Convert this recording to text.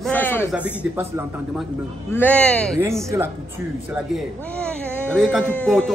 Ça sont les habits qui dépassent l'entendement humain. Mais rien que la couture, c'est la guerre. Ouais. Vous savez, quand tu portes,